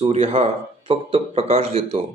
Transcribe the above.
सूर्य हा फक्त प्रकाश देतो.